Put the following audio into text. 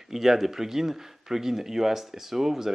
Il y a des plugins, plugin Yoast SEO, vous avez